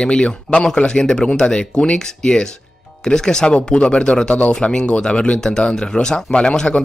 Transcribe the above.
Emilio. Vamos con la siguiente pregunta de Kunix y es: ¿crees que Sabo pudo haber derrotado a Doflamingo de haberlo intentado en Dressrosa? Vale, vamos a